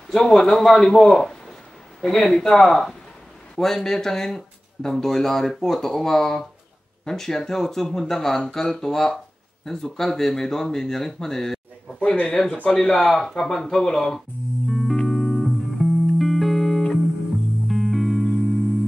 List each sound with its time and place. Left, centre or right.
0.1 s a man's voice: centre
12.0 s speech: left
12.6 s speech: centre
14.7 s music: centre